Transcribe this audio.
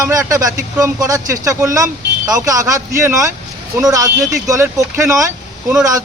আমরা একটা ব্যতিক্রম করার চেষ্টা করলাম, কাউকে আঘাত দিয়ে নয়, কোনো রাজনৈতিক দলের পক্ষে নয়, কোনো।